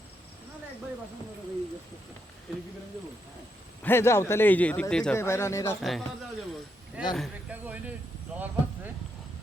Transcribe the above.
হ্যাঁ যাও তাহলে, এই যে এদিক দিয়ে যাও। হ্যাঁ। ডলার পাচ্ছে।